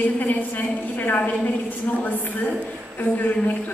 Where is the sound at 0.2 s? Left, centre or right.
Left.